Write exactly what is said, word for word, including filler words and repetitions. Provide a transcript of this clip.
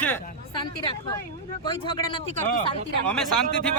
શાંતિ રાખો, કોઈ ઝઘડા નથી કરતું, શાંતિ રાખો. અમે શાંતિથી.